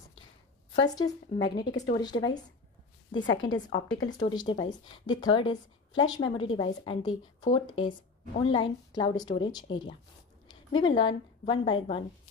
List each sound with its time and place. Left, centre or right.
0.7 s a woman's voice: centre